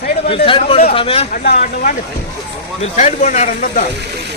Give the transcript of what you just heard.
మీరు సైడ్ పోండి స్వామి. మీరు సైడ్ పోండి, ఆడ ఉండొద్దా.